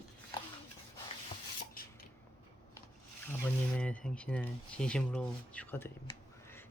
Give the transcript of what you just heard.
아버님의 생신을 진심으로 축하드립니다.